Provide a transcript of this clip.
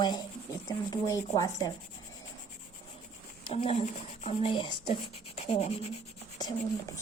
Jestem złej głosem. Ona jest.